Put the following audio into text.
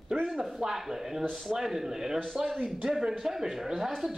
The reason the flat lid and the slanted lid are slightly different temperatures has to